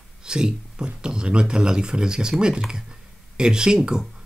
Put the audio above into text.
Sí, pues entonces no está en la diferencia simétrica. El 5.